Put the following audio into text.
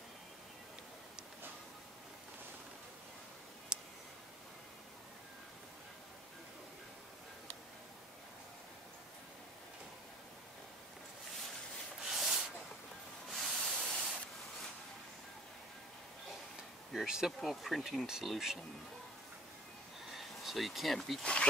Your simple printing solution. So you can't beat the